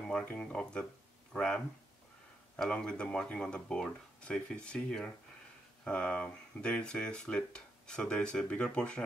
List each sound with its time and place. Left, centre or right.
0.2 s speech: left
0.6 s speech: centre
2.8 s speech: centre